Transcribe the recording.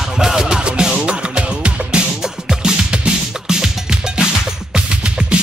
I don't know. I don't know. I don't know.